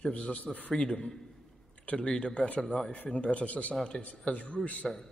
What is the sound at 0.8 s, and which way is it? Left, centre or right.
A man's voice, left.